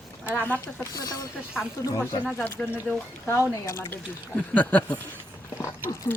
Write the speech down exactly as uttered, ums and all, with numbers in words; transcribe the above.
আর আমার তো সত্যি কথা বলতে শান্তনু বসে না, যার জন্য যে ও কোথাও নেই আমাদের বিশ্বাস।